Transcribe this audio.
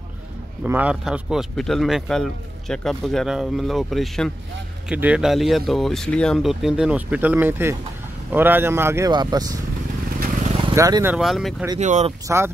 बीमार था, उसको हॉस्पिटल में कल चेकअप वगैरह मतलब ऑपरेशन की डेट डाली है, तो इसलिए हम 2-3 दिन हॉस्पिटल में थे और आज हम आगे वापस। गाड़ी नरवाल में खड़ी थी और साथ।